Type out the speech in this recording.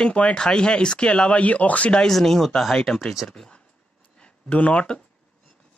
Point high है। इसके अलावा ये ऑक्सीडाइज नहीं होता हाई टेम्परेचर पे, do not.